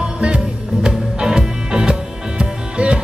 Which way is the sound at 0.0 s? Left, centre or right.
Right.